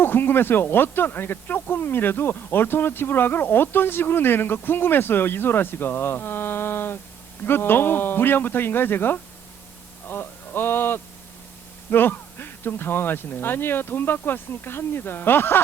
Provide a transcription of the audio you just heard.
궁금했어요. 어떤 아니 그러니까 조금이라도 얼터너티브 락을 어떤 식으로 내는가 궁금했어요. 이소라 씨가. 이거 너무 무리한 부탁인가요, 제가? 좀 당황하시네요. 아니요, 돈 받고 왔으니까 합니다.